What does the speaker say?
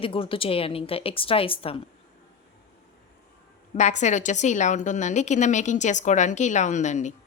గుర్తు చేయండి, ఇంకా ఎక్స్ట్రా ఇస్తాము. బ్యాక్ సైడ్ వచ్చేసి ఇలా ఉంటుందండి. కింద మేకింగ్ చేసుకోవడానికి ఇలా ఉందండి.